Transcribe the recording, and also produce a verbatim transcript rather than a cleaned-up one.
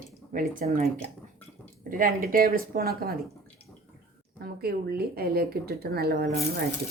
വെളിച്ചെണ്ണ ഒഴിക്കാം. ഒരു രണ്ട് ടേബിൾ സ്പൂണൊക്കെ മതി. നമുക്ക് ഈ ഉള്ളി അതിലേക്ക് ഇട്ടിട്ട് നല്ലപോലെ ഒന്ന് വഴറ്റി.